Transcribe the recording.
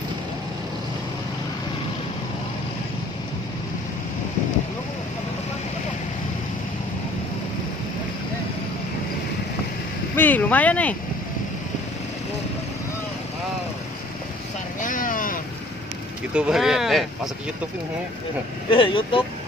Wih, lumayan nih. Wow, besarnya. YouTuber ya. Masuk YouTube ini. YouTube.